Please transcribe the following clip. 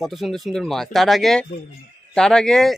কত সুন্দর সুন্দর মাছ। তার আগে।